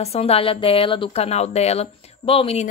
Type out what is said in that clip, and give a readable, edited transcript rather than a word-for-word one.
A sandália dela, do canal dela. Bom, meninas,